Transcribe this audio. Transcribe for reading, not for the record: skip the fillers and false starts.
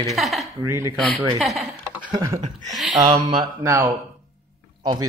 Really, really can't wait. Now, obviously.